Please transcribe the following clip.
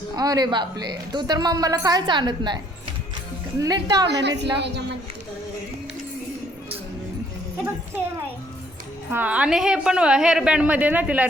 अरे बापले, तू तर मम्माला कायच आणत नाही. नीट लाव ना, नीट लाव. हे बघ, हे आहे. हा, आणि हे पण हेअरबँड मध्ये ना तिला.